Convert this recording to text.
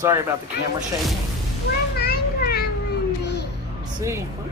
Sorry about the camera shaking. Where Minecraft? Let's see.